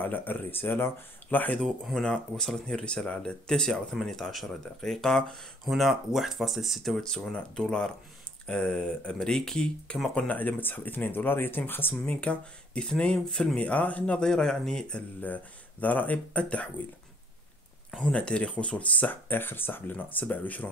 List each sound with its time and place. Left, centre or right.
0.0 s speech: left
1.3 s speech: left
1.6 s speech: centre
2.0 s speech: centre
10.1 s speech: left
12.1 s speech: left
13.6 s speech: left
14.2 s speech: centre
15.0 s speech: left
18.1 s speech: left
19.9 s speech: left